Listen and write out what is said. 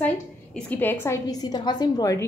Side, इसकी back side भी इसी तरह से एम्ब्रॉयडरी।